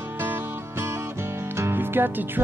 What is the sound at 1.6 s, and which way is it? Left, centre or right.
Music, right.